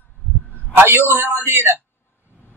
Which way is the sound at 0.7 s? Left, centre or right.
Right.